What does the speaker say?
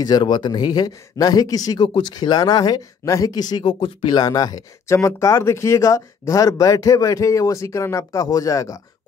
जरूरत नहीं है, ना ही किसी को कुछ खिलाना है, ना ही किसी को कुछ पिलाना है। चमत्कार देखिएगा, घर बैठे बैठे ये वशीकरण आपका हो जाएगा।